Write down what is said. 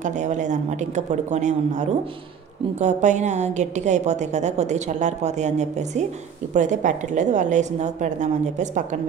లేవలేదన్నమాట, ఇంకా పడుకోనే ఉన్నారు. ఇంకా పైన గట్టిగా అయిపోతాయి కదా, కొద్దిగా చల్లారిపోతాయి అని చెప్పేసి ఇప్పుడైతే పెట్టట్లేదు. వాళ్ళు వేసిన తర్వాత పెడదామని చెప్పేసి పక్కన.